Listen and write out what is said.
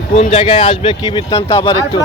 কোন জায়গায় আসবে, কি বৃত্তান্ত আবার একটু।